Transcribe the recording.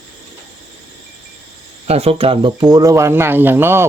นางสงกรานต์บ่ปู่ หรือว่านางอีหยังน้อ